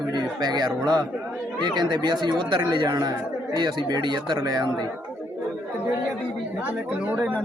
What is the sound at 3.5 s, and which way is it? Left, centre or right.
Speech, right.